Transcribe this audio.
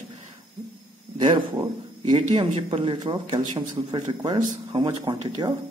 Therefore, 80 mg per liter of calcium sulfate requires how much quantity of